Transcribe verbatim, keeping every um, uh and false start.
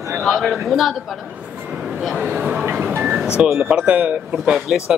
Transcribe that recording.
அவரோட மூணாவது படம். ஸோ இந்த படத்தை கொடுத்த வில்லேஜ் சார்.